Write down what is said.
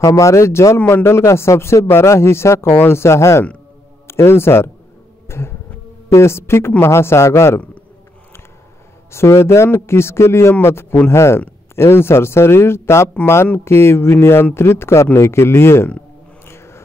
हमारे जल मंडल का सबसे बड़ा हिस्सा कौन सा है? आंसर पैसिफिक महासागर। स्वेदन किसके लिए महत्वपूर्ण है? आंसर शरीर तापमान के विनियंत्रित करने के लिए।